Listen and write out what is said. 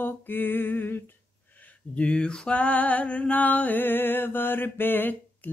Gud. Du stjärna över.